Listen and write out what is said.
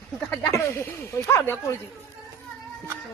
Gadang. Oi, kau dia aku lagi.